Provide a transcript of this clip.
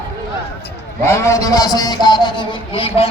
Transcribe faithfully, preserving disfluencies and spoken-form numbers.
भव्य दिवस एक आता एक बैल.